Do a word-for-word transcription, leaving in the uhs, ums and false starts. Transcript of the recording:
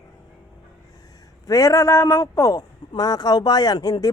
Pera lamang po, mga kaubayan, hindi.